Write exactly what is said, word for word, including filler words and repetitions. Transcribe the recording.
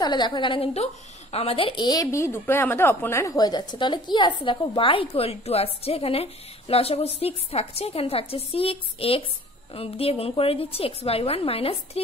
তাহলে দেখো এখানে কিন্তু আমাদের এ বি দুটোই আমাদের অপনয়ন হয়ে যাচ্ছে। তাহলে কি আসছে দেখো, Y equal to আসছে, এখানে লসাগু সিক্স থাকছে, এখানে থাকছে সিক্স এক্স দিয়ে গুণ করে দিচ্ছি x by one minus three.